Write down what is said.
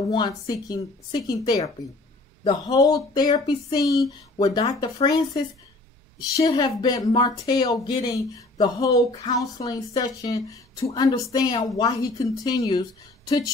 One seeking therapy. The whole therapy scene with Dr. Francis should have been Martell getting the whole counseling session to understand why he continues to